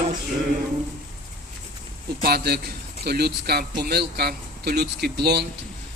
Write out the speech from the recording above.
Upadek to ludzka pomyłka, to ludzki błąd.